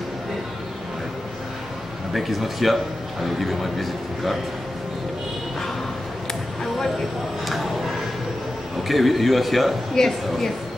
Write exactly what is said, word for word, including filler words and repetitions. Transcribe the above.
My bank is not here. I will give you my visiting card. I want it. Okay, we- you are here? Yes, yes.